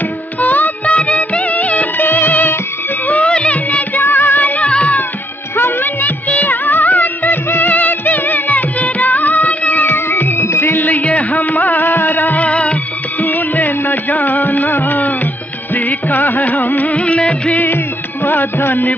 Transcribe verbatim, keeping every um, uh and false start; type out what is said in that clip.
ओ परदेसी भूल न जाना, हमने किया तुझे दिल नजराना। दिल ये हमारा तूने न जाना, सीखा है हमने भी वादा।